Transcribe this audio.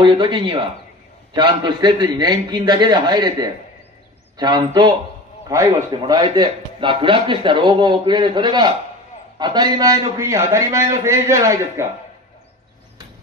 いう時には、ちゃんと施設に年金だけで入れて、ちゃんと介護してもらえて、楽々した老後を送れる、それが当たり前の国、当たり前の政治じゃないですか。